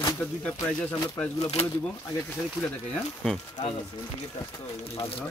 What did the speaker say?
দুইটা প্রাইস আছে, আমরা প্রাইসগুলো বলে দিব। আগে একটা শাড়ি খুলে দেখাই। হ্যাঁ।